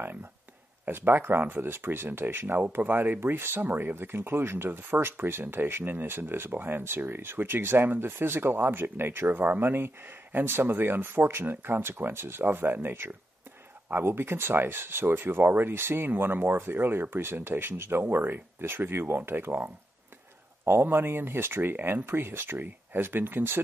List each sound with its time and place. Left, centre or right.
0.8 s speech: right